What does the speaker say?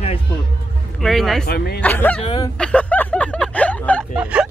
Nice food. Very nice. Okay.